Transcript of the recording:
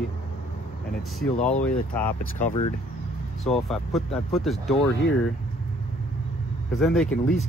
And it's sealed all the way to the top. It's covered. So if I put this door here, because then they can at least